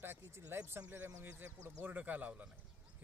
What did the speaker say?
टाकीची लाईफ संपलेली आहे, मग याच्या पुढं बोर्ड का लावला नाही?